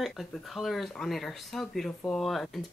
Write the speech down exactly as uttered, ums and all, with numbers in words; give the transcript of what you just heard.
Like the colors on it are so beautiful. It's